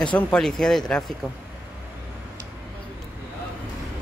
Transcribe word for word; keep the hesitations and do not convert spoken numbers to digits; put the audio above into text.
Es un policía de tráfico.